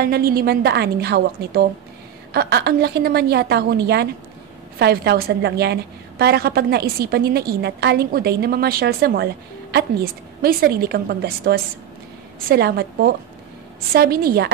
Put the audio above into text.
Na 500 hawak nito. Ang laki naman yata ho niyan. 5,000 lang yan para kapag naisipan ni Naina at Aling Uday na mamasyal sa mall, at least may sarili kang panggastos. Salamat po, sabi niya.